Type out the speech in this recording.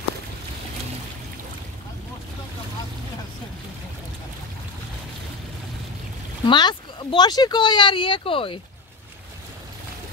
মাছ বসি কই আর ইয়ে কই?